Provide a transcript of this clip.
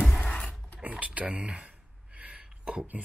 Und dann gucken